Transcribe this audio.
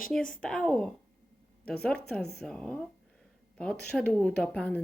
Właśnie stało. Dozorca zoo podszedł do panny.